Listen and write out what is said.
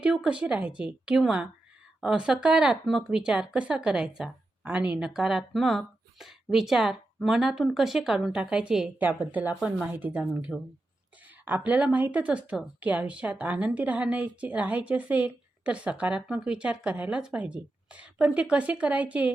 Positive कसे राहायचे किंवा सकारात्मक विचार कसा करायचा आणि नकारात्मक विचार मनातून कसे काढून टाकायचे, त्याबद्दल आपण माहिती जाणून घेऊ. आपल्याला माहीतच असतं की आयुष्यात आनंदी राहायचे असेल तर सकारात्मक विचार करायलाच पाहिजे, पण ते कसे करायचे?